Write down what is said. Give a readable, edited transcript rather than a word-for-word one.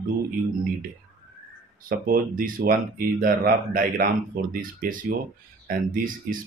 Do you need? Suppose this one is the rough diagram for this patio and this is.